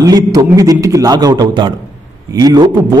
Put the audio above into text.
మళ్ళీ 9ంటికి లాగౌట్ అవుతాడు. ఈలోపు.